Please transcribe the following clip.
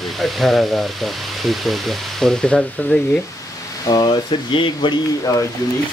18,000 का, ठीक हो गया। और उसके साथ सर ये? सर ये एक बड़ी यूनिक।